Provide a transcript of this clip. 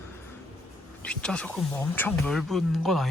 뒷좌석은 뭐 엄청 넓은 건 아니.